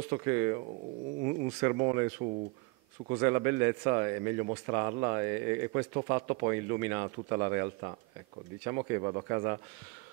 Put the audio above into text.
Che un sermone su cos'è la bellezza, è meglio mostrarla e questo fatto poi illumina tutta la realtà. Ecco, diciamo che vado a casa.